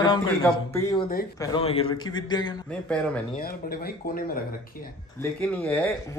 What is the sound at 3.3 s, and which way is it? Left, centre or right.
Speech, left.